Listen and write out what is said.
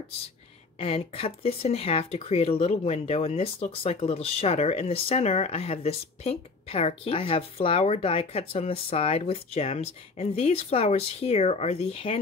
And cut this in half to create a little window, and this looks like a little shutter. In the center, I have this pink parakeet. I have flower die cuts on the side with gems, and these flowers here are the hand